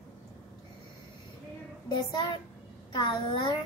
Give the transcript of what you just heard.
Dasar color.